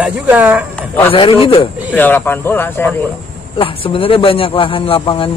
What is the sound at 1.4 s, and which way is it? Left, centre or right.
Speech, left.